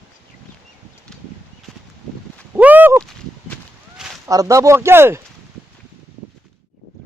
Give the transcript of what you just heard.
Woo! Arda bo ke.